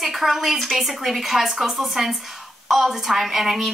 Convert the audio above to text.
Currently, it's basically because Coastal Scents all the time, and I mean